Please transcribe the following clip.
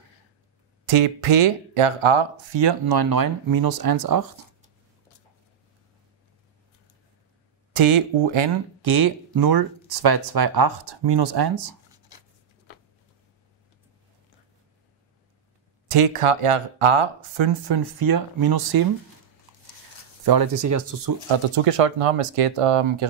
TPRA 499-18, TUNG 0228-1, TKRA 554-7. Für alle, die sich erst dazugeschaltet haben, es geht